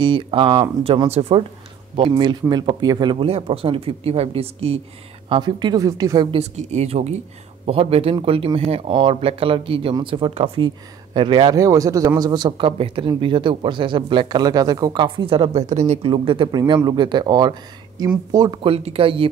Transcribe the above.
German shepherd male female puppy available है। Approximately 55 days की, 50 to 55 days की as होगी। बहुत बेहतरीन क्वालिटी में है और ब्लैक कलर की जर्मन शेफर्ड काफ़ी रेयर है। वैसे तो जर्मन शेफर्ड सबका बेहतरीन ब्रीड होता है, ऊपर से ऐसे ब्लैक कलर का आता है, काफ़ी ज़्यादा बेहतरीन एक लुक देते हैं, प्रीमियम लुक देते हैं और इम्पोर्ट क्वालिटी का ये।